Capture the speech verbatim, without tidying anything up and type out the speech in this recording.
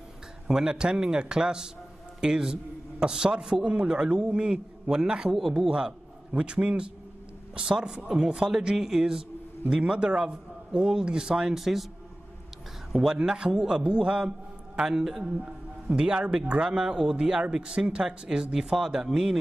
When attending a class is الصرف أم العلوم والنحو أبوها, which means sarf, morphology, is the mother of all the sciences, والنحو أبوها, and the Arabic grammar or the Arabic syntax is the father, meaning.